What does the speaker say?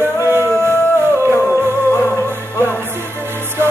Go.